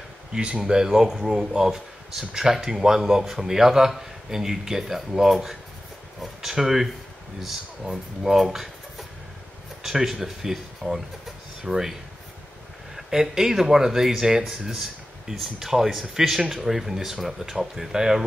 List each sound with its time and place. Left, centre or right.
0.3 s speech: right
0.7 s speech: centre
12.9 s speech: centre